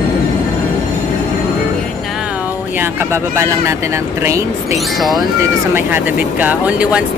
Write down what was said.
Here now, yan, kabababa lang natin ng train station dito sa may Hadabidka. Only one